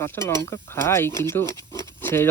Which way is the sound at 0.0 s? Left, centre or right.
Centre.